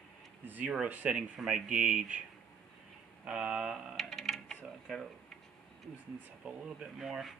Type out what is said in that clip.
zero setting for my gauge. So I've got to loosen this up a little bit more.